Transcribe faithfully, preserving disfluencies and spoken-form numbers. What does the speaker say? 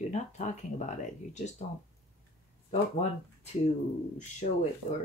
You're not talking about it. You just don't, don't want to show it or.